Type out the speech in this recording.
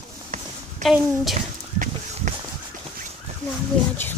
And now we are just